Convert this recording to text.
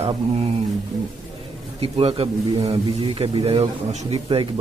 आप त्रिपुरा का बीजेपी का विधायक सुदीप राय के।